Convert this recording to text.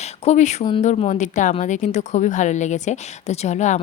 খুবই সুন্দর মন্দিরটা, আমাদের কিন্তু খুবই ভালো লেগেছে। তো চলো।